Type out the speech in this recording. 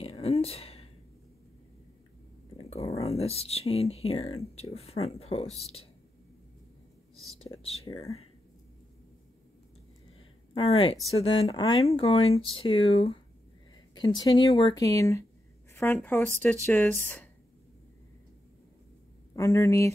And I'm going to go around this chain here and do a front post stitch here. All right, so then I'm going to continue working front post stitches underneath.